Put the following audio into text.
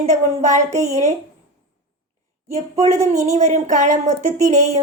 இந்த உன் வாழ்க்கையில் எப்பொழுதும் இனி வரும் காலம் மொத்தத்திலேயும்.